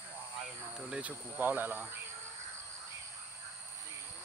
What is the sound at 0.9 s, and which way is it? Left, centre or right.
Speech, centre.